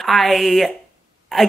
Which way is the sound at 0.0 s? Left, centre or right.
Centre.